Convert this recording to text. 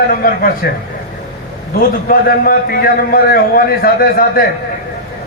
Number પર છે. દૂધ ઉત્પાદનમાં ત્રીજા નંબરે હોવાની સાથે સાથે.